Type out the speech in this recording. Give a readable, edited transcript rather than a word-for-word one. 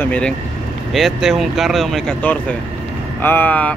Miren, este es un carro de 2014.